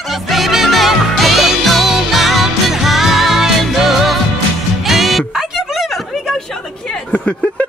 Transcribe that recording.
Baby, there ain't no mountain high enough. I can't believe it. Let me go show the kids.